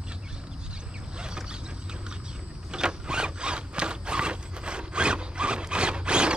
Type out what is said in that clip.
(no speech)